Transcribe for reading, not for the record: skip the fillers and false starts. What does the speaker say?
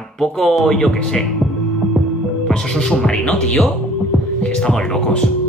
Tampoco, yo qué sé. Pues eso es un submarino, tío. Que estamos locos.